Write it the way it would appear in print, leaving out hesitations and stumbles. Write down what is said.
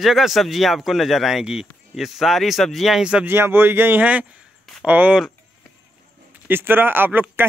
जगह सब्जियां आपको नज़र आएंगी। ये सारी सब्जियां ही सब्जियां बोई गई हैं और इस तरह आप लोग कहीं।